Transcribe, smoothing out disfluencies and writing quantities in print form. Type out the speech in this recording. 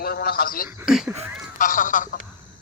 একবার মনে হয় হাসলে।